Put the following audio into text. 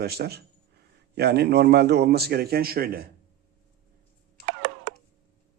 Arkadaşlar. Yani normalde olması gereken şöyle.